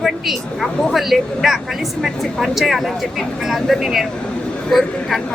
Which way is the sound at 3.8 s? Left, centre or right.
Centre.